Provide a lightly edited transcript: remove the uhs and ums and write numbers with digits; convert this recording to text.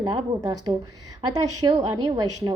लाभ होत असतो. आता शैव आणि वैष्णव.